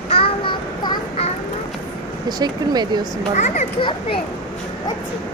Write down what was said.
Allah'tan Allah. Teşekkür mü ediyorsun bana? Ana tabii.